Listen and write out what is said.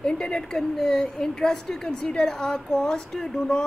Interest consider a cost, do not.